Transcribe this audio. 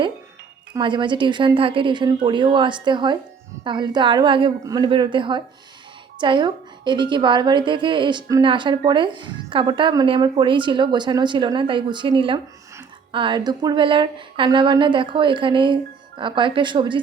মাঝে মাঝে টিউশন থাকে, টিউশন পড়িয়েও আসতে হয়, তাহলে তো আরও আগে মানে বেরোতে হয়। যাই হোক, এদিকে বাবার বাড়ি থেকে মানে আসার পরে কাপড়টা মানে আমার পরেই ছিল, গোছানো ছিল না, তাই গুছিয়ে নিলাম। আর দুপুরবেলার রান্নাবান্না দেখো, এখানে কয়েকটা সবজি।